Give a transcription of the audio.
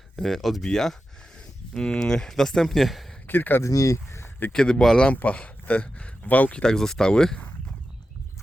odbija. Następnie kilka dni, kiedy była lampa, te wałki tak zostały.